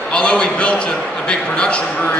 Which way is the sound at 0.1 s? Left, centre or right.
Centre.